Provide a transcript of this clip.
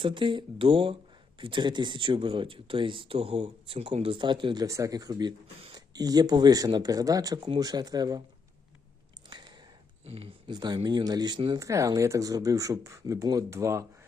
До 1500 оборотів. Тобто того цілком достатньо для всяких робіт. І є повишена передача, кому ще треба. Не знаю, мені вона лічно не треба, але я так зробив, щоб не було два.